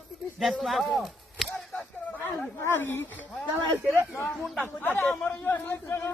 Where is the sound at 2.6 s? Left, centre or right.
Left.